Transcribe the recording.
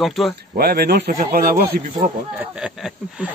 Donc toi? Ouais, mais non, je préfère pas en avoir, c'est plus propre. Hein.